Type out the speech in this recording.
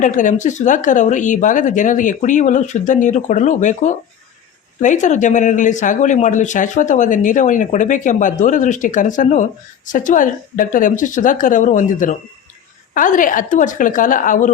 Doctor MC Sudhakar ಅವರು ಈ ಭಾಗದ ಜನರಿಗೆ ಕುಡಿಯಲು ಶುದ್ಧ ನೀರು ಕೊಡಲು ಬೇಕು, ರೈತರು ಜಮೀನುಗಳಲ್ಲಿ ಸಾಗುವಳಿ ಮಾಡಲು ಶಾಶ್ವತವಾದ ನೀರಾವರಿಯನ್ನು ಕೊಡಬೇಕೆಂಬ ದೂರದೃಷ್ಟಿ ಕನಸನ್ನು ಸಚಿವ ಡಾಕ್ಟರ್ MC Sudhakar ಅವರು ಹೊಂದಿದ್ದರು. ಆದರೆ 10 ವರ್ಷಗಳ ಕಾಲ ಅವರು.